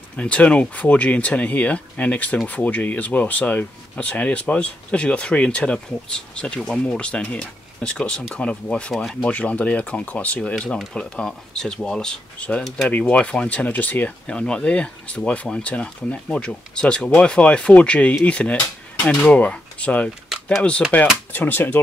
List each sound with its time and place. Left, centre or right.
0.1 s speech: left
12.6 s speech: centre
13.0 s speech: centre
20.3 s typing: centre
20.9 s speech: left